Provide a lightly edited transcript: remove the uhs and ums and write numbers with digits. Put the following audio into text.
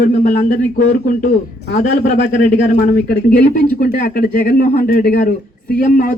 మిమ్మల్ని అందరినీ కోరుకుంటూ ఆదాల ప్రభాకర్ రెడ్డి గారు మనం ఇక్కడ గెలిపించుకుంటే అక్కడ జగన్మోహన్ రెడ్డి గారు సీఎం.